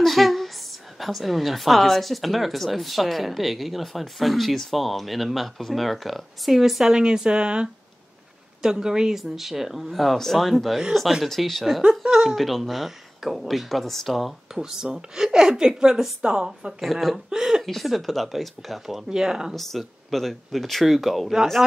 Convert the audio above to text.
The house. How's anyone going to find his... Oh, it's just people America's so talking shit. fucking big. Are you going to find Frenchie's farm in a map of America? So he was selling his dungarees and shit on. Oh, signed though. Signed a T-shirt. You can bid on that. God. Big Brother star. Poor sod. Yeah, Big Brother star. Fucking hell. He should have put that baseball cap on. Yeah. That's where the true gold is.